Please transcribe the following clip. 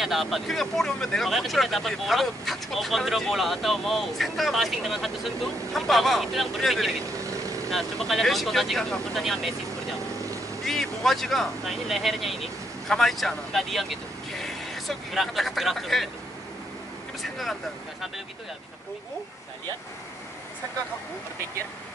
Ada apa gitu. 그러니까 볼이 오면 내가 Makanya ketika dapat bola, 컨트롤하든지 바로 탁 주고 탁 mau kontrol 하든지 bola atau mau 생각하면 passing dengan satu sentuh, 한 봐봐. itu yang berpikir gitu. Nah, coba kalian nonton aja gitu pertandingan Messi seperti apa. 이 모가지가 Nah, ini lehernya ini 가만히 있지 않아. nggak diam gitu. 계속 gerak terus, gerak terus 까딱까딱까딱 해. gitu. 그럼 생각한다. Nah, sambil gitu ya bisa berpikir. 보고 Nah, lihat, 생각하고 berpikir.